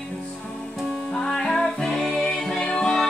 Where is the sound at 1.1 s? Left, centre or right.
Centre.